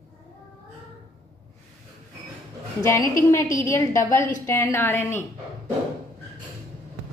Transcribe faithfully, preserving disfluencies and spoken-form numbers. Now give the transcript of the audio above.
Genetic material double strand R N A.